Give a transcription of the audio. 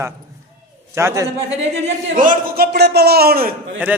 چاچے۔ پیسے ݙے ݙے۔ گھوٹ کوں کپڑے پوا ہݨ۔